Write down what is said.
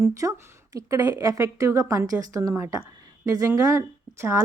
ఇక్కడ ఎఫెక్టివ్గా పనిచేస్తుందన్నమాట. నిజంగా చాలా.